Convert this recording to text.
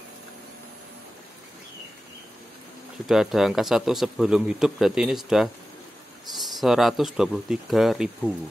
Sudah ada angka 1 sebelum hidup, berarti ini sudah 123.000.